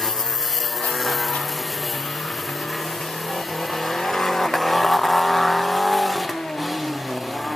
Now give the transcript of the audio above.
(no speech)